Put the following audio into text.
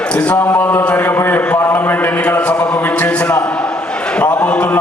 నిజామాబాద్లో జరగబోయే పార్లమెంట్ ఎన్నికల సభకు విచ్చేసిన రాబోతున్న.